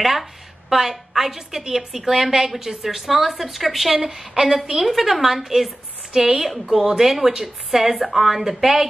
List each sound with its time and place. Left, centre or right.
0.0 s a woman's voice: centre
3.1 s a woman's voice: centre